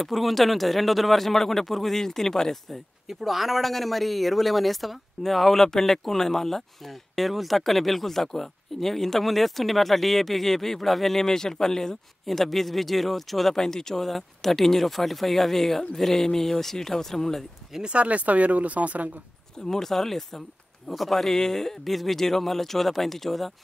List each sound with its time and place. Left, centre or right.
0.0 s a man's voice: centre
3.1 s a man's voice: centre
6.9 s speech: centre
11.2 s a man's voice: centre
12.3 s speech: centre
13.7 s a man's voice: centre
17.8 s speech: right
19.6 s a man's voice: centre